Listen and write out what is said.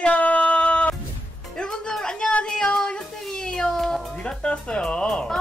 여러분들 안녕하세요, 효쌤이에요. 어디 갔다 왔어요?